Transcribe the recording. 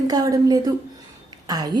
కావడం లేదు. ఆయుష్.